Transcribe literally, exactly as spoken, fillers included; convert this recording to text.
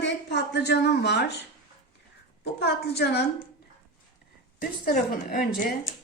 Adet patlıcanım var. Bu patlıcanın üst tarafını önce